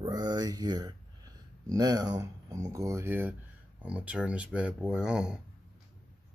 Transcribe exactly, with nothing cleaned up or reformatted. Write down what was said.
Right here. Now, I'm gonna go ahead, I'm gonna turn this bad boy on.